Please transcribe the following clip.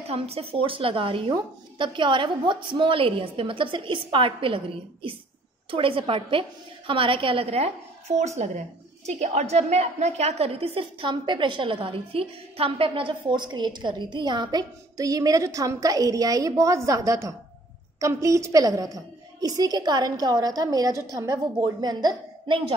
Thumb से force लगा रही हूँ तब क्या हो रहा है, वो बहुत स्मॉल एरियाज पे, मतलब सिर्फ इस पार्ट पे लग रही है, इस थोड़े से पार्ट पे हमारा क्या लग रहा है, फोर्स लग रहा है, ठीक है। और जब मैं अपना क्या कर रही थी, सिर्फ थंब पे प्रेशर लगा रही थी, थंब पे अपना जब फोर्स क्रिएट कर रही थी यहाँ पे, तो ये मेरा जो थंब का एरिया है ये बहुत ज़्यादा था, कंप्लीट पे लग रहा था। इसी के कारण क्या हो रहा था, मेरा जो थंब है वो बोर्ड में अंदर नहीं जा।